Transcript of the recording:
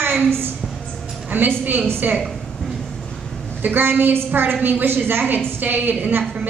Sometimes I miss being sick. The grimiest part of me wishes I had stayed in that familiar.